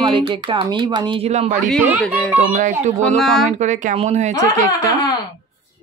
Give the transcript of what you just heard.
আর এই কেকটা আমিই বানিয়েছিলাম বাড়িতে। তোমরা একটু বলো কমেন্ট করে কেমন হয়েছে কেকটা।